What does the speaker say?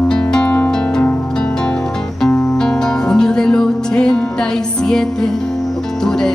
Junio del 87, octubre.